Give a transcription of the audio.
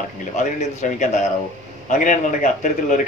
ആർക്കെങ്കിലും അതിനുവേണ്ടി ഒന്ന് ശ്രമിക്കാൻ തയ്യാറാവും. അങ്ങനെയാണെന്നുണ്ടെങ്കിൽ അത്തരത്തിലുള്ള ഒരു